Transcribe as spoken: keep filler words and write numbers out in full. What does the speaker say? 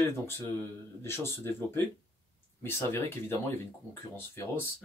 Donc ce, les choses se développaient, mais il s'avérait qu'évidemment il y avait une concurrence féroce.